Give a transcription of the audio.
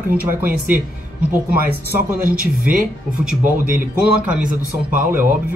Que a gente vai conhecer um pouco mais só quando a gente vê o futebol dele com a camisa do São Paulo, é óbvio.